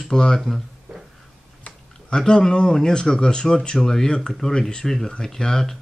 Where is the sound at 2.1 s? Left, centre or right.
Centre.